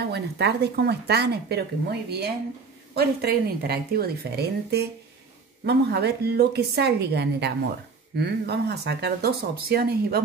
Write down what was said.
Buenas tardes, ¿cómo están? Espero que muy bien. Hoy les traigo un interactivo diferente. Vamos a ver lo que salga en el amor. Vamos a sacar dos opciones y vamos